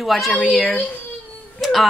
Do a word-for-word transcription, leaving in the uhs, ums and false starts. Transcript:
Watch every year.